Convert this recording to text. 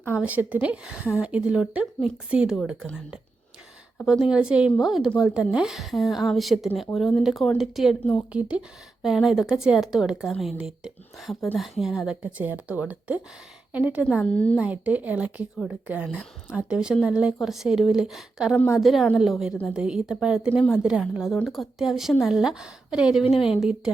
ആവശ്യത്തിന് ഇതിലോട്ട് മിക്സ് ചെയ്ത് കൊടുക്കുന്നുണ്ട്. അപ്പോൾ നിങ്ങൾ ചെയ്യുമ്പോൾ ഇതുപോലെ തന്നെ ആവശ്യത്തിന് ഓരോന്നിന്റെ ക്വാണ്ടിറ്റി നോക്കിയിട്ട് വേണം ഇതൊക്കെ ചേർത്ത് കൊടുക്കാൻ വേണ്ടിയിട്ട്. അപ്പോൾ ഇതാ ഞാനതൊക്കെ ചേർത്ത് കൊടുത്ത് എന്നിട്ട് നന്നായിട്ട് ഇളക്കി കൊടുക്കുകയാണ്. അത്യാവശ്യം നല്ല കുറച്ച് എരിവിൽ, കാരണം മധുരമാണല്ലോ വരുന്നത്, ഈത്തപ്പഴത്തിന് മധുരമാണല്ലോ, അതുകൊണ്ട് അത്യാവശ്യം നല്ല ഒരു എരിവിന് വേണ്ടിയിട്ടാണ്.